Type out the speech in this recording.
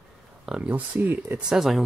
You'll see it says I